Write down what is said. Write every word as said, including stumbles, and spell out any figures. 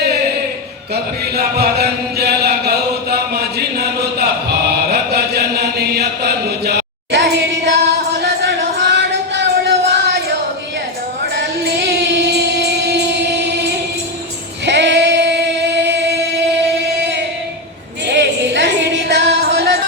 ಕಪಿಲ ಪತಂಜಲ ಗೌತಮ ಜಿನನುತ ಭಾರತ ಜನನಿಯ ತನುಜ. ಹಿಡಿದ ಹೊಲಗಳು ಹಾಡುತ್ತ ಉಳುವ ಯೋಗಿಯ ನೋಡಲ್ಲಿ. ಹೇ, ನೇಗಿಲ ಹಿಡಿದ ಹೊಲದ.